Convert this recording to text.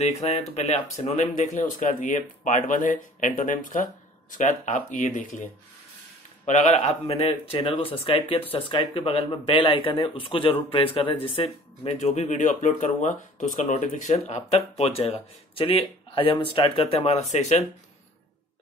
देख रहे हैं तो पहले आप सिनोनिम देख लें, उसके बाद ये पार्ट 1 है एंटोनिम्स का, उसके बाद आप ये देख लें। और अगर आप मैंने चैनल को सब्सक्राइब किया तो सब्सक्राइब के बगल में बेल आइकन है, उसको जरूर प्रेस कर रहे हैं, जिससे मैं जो भी वीडियो अपलोड करूंगा तो उसका नोटिफिकेशन आप तक पहुंच जाएगा। चलिए आज हम स्टार्ट करते हैं हमारा सेशन।